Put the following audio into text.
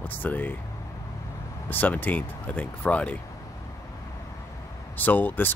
What's today? The 17th, I think, Friday. So this